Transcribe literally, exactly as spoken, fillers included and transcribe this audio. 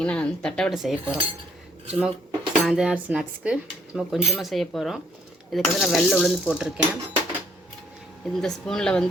தட்டை வடை செய்ய போகிறோம். சும்மா சாயந்தரம் ஸ்நாக்ஸ்க்கு சும்மா கொஞ்சமாக செய்ய போகிறோம். இதுக்கு வந்து நான் வெள்ளை உளுந்து போட்டிருக்கேன். இந்த ஸ்பூனில் வந்து.